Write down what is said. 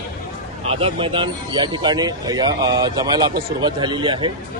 आझाद मैदान या ठिकाणी या जमायला आता सुरुवात झालेली आहे.